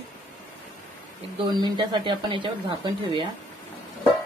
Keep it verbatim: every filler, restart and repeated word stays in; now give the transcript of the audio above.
एक दोन मिनिटासाठी आपण याच्यावर झाकण ठेवूया.